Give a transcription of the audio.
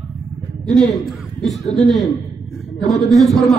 Tini Himanta Biswa Sarma.